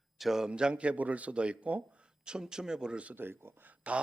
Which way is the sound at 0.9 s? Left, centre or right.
Right.